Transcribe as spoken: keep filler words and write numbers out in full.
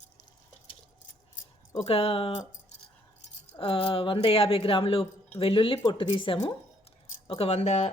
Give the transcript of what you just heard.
ఒక వంద యాభై గ్రాములు వెల్లుల్లి పొట్టు తీసాము. ఒక వంద.